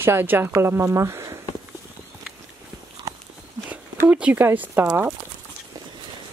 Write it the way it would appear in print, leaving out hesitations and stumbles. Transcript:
Già con la mamma. Would you guys stop?